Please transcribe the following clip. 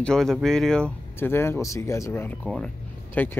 Enjoy the video. Till then, we'll see you guys around the corner. Take care.